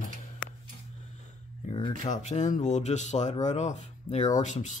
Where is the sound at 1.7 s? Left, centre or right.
Left.